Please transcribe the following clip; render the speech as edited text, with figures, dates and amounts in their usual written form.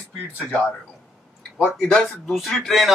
Speed से जा रहे हो और इधर से दूसरी ट्रेन।